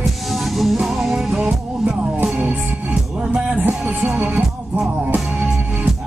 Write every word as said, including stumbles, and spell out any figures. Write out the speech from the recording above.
I can run with the old dogs. Learn bad habits from a pawpaw.